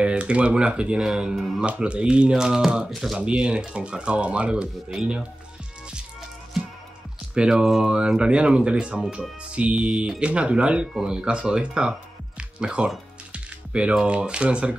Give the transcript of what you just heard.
Tengo algunas que tienen más proteína, esta también es con cacao amargo y proteína. Pero en realidad no me interesa mucho. Si es natural, como en el caso de esta, mejor. Pero suelen ser